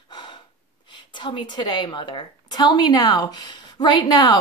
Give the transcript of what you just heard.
Tell me today, Mother. Tell me now. Right now.